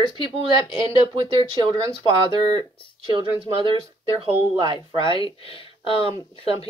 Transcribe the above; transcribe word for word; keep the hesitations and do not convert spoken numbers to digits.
There's people that end up with their children's father, children's mothers their whole life, right? Um, some